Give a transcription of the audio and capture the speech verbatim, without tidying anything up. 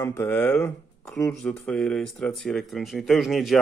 Kropka P L. Klucz do Twojej rejestracji elektronicznej. To już nie działa.